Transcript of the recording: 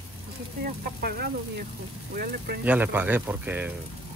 Pues este ya está apagado, viejo. Ya le prendí. Ya le pagué porque.